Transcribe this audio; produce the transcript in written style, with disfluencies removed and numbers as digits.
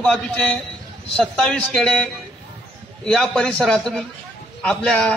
बाजूचे 27 खेडे या परिसरातून आपल्या.